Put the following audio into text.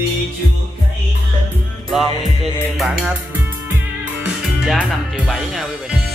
Loa nguyên zin nguyên bản hết. Giá 5,7 triệu nha quý vị.